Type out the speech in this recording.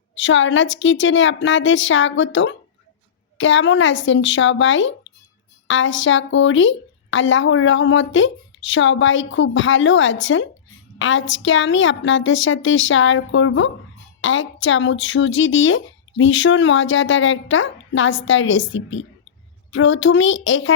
স্বর্ণাজ কিচেনে আপনাদের স্বাগতম। কেমন আছেন সবাই? আশা করি আল্লাহর রহমতে সবাই খুব ভালো আছেন। আজকে আমি আপনাদের সাথে শেয়ার করব এক চামচ সুজি দিয়ে ভীষণ মজাদার একটা নাস্তার রেসিপি। প্রথমেই এখানে।